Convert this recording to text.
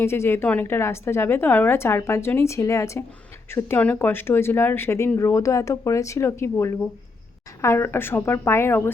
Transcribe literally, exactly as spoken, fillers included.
নিয়েছে, যেহেতু অনেকটা রাস্তা যাবে তো। আর ওরা চার পাঁচজনই ছেলে আছে। সত্যি অনেক কষ্ট হয়েছিলো। আর সেদিন রোদও এত পড়েছিল কি বলবো, আর সবার পায়ের অবস্থা।